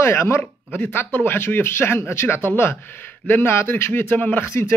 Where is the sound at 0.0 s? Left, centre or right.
Left.